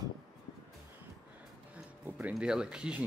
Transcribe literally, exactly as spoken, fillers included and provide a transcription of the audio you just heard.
Vou prender ela aqui, gente.